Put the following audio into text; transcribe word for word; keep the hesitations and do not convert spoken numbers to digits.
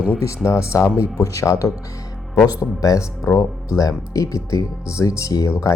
Вернутись на самий початок просто без проблем і піти з цієї локації.